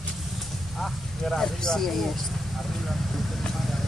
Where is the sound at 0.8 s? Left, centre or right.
Centre.